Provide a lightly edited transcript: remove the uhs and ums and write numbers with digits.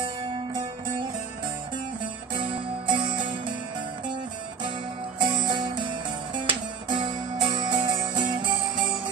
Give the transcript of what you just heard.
(no speech)